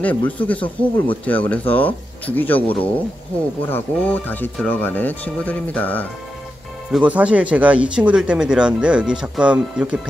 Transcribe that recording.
물속에서 호흡을 못해요. 그래서 주기적으로 호흡을 하고 다시 들어가는 친구들입니다. 그리고 사실 제가 이 친구들 때문에 데려왔는데요. 여기 잠깐 이렇게.